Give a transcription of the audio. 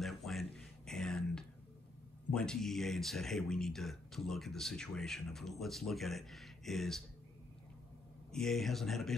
That went to EAA and said, hey, we need to look at the situation. Let's look at it, is EAA hasn't had a